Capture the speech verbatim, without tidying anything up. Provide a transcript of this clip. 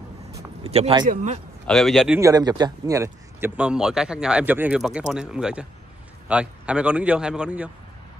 Chụp hai. Ok, bây giờ đứng vô đây em chụp cho. Đứng ra đây. Chụp mỗi cái khác nhau. Em chụp em chụp bằng cái phone em, em gửi cho. Rồi, hai mẹ con đứng vô, hai mẹ con đứng vô.